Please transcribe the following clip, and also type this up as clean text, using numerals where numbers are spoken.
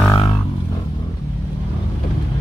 (no speech)